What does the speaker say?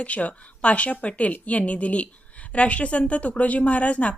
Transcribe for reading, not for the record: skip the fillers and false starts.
अध्यक्ष पाशा पटेल यांनी दिली. राष्ट्रसंत तुकडोजी महाराज.